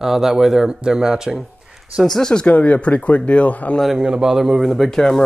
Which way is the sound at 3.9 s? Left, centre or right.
Centre.